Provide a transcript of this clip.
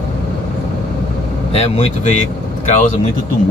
É muito veículo, causa muito tumulto.